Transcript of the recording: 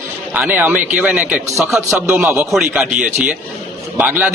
આને અમે કહેવાય ને કે સખત શબ્દોમાં વખોડી કાઢીએ છીએ. બાંગ્લાદેશ.